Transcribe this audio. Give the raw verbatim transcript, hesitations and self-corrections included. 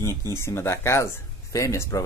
Aqui em cima da casa, fêmeas.